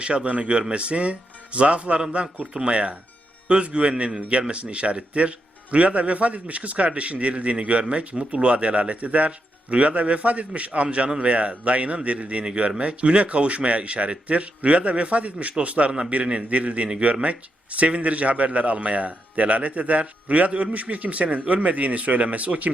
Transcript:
Yaşadığını görmesi, zaaflarından kurtulmaya, özgüveninin gelmesini işarettir. Rüyada vefat etmiş kız kardeşin dirildiğini görmek mutluluğa delalet eder. Rüyada vefat etmiş amcanın veya dayının dirildiğini görmek üne kavuşmaya işarettir. Rüyada vefat etmiş dostlarından birinin dirildiğini görmek sevindirici haberler almaya delalet eder. Rüyada ölmüş bir kimsenin ölmediğini söylemesi o kimsenin